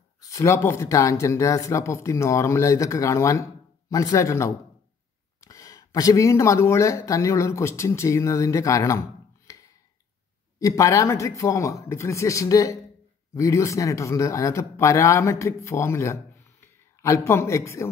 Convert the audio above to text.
Slope of the tangent, slope of the normal, ഇതൊക്കെ കാണുവാൻ മനസ്സിലായിട്ടുണ്ടാവും. പക്ഷേ വീണ്ടും അതുപോലെ തന്നെയുള്ളൊരു ക്വസ്റ്റ്യൻ ചെയ്യുന്നതിൻ്റെ കാരണം ഈ പാരാമെട്രിക് ഫോം ഡിഫറൻസിയേഷൻ്റെ വീഡിയോസ് ഞാൻ ഇട്ടിട്ടുണ്ട്. അതിനകത്ത് പാരാമെട്രിക് ഫോമിൽ അല്പം